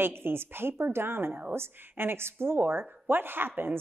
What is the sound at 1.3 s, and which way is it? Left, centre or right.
Speech, right.